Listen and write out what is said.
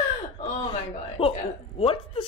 Oh my God. Well, yeah. What's the